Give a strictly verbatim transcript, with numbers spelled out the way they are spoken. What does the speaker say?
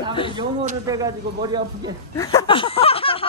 다음에 영어로 돼가지고 머리 아프게.